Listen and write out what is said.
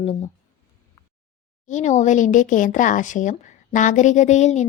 ഈ നോവലിന്റെ കേന്ദ്ര ആശയം നാഗരികതയിൽ.